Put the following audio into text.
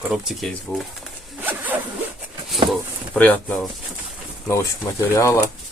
Коробці кейс був. Такого приятного на ощупь матеріала.